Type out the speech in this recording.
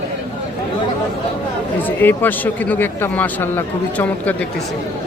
এই যে এই পাশেও কিন্তু একটা মাশাআল্লাহ খুবই চমৎকার দেখতেছি।